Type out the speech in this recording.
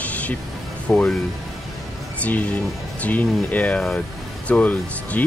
Shipfol Jin Er Zolz.